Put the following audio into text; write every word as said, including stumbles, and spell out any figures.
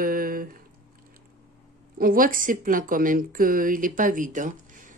On voit que c'est plein quand même, qu'il n'est pas vide, hein.